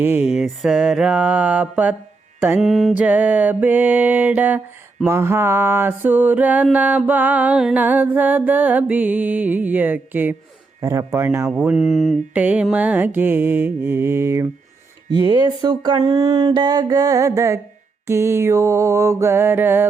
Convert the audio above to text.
ಏಸರ ಪತ್ತಂಜ ಬೇಡ ಮಹಾಸುರನ ಬಾಣದ ಬೀಯಕ್ಕೆ ರಪಣ ಉಂಟೆ ಮಗೆ. ಏಸು ಕಂಡಗದಕ್ಕಿಯೋಗರ.